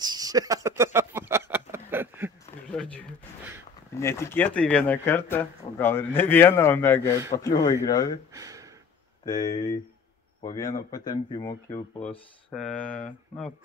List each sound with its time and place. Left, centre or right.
0.0 s speech: centre
0.9 s a sound: centre
2.4 s a sound: centre
3.9 s speech: centre
8.3 s gasp: centre
9.2 s speech: centre
12.0 s speech: centre